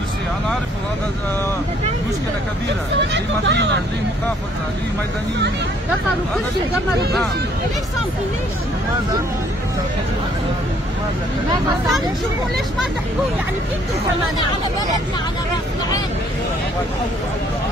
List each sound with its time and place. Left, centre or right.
3.1 s speech: right